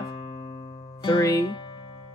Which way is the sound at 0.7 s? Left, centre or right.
Centre.